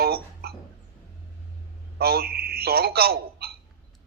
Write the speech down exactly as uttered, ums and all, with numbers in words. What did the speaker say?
เอาสองเก้า